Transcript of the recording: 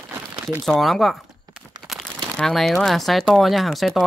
Xịn sò lắm các bạn. Hàng này nó là size to nha, hàng size to.